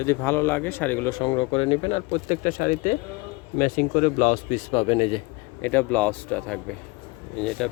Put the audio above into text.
যদি ভালো লাগে শাড়িগুলো সংগ্রহ করে নেবেন। আর প্রত্যেকটা শাড়িতে ম্যাচিং করে ব্লাউজ পিস পাবেন। এই যে এটা ব্লাউজটা থাকবে, এটা।